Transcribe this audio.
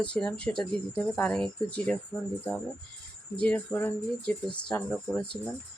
ছিলাম সেটা দিয়ে দিতে হবে। তার আগে একটু জিরে ফোড়ন দিতে হবে। জিরে ফোড়ন দিয়ে যে পেস্টটা আমরা করেছিলাম।